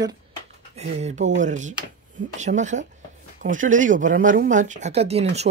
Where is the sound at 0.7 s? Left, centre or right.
Right.